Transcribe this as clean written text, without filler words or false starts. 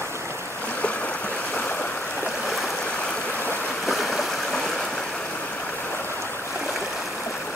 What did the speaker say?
(no speech)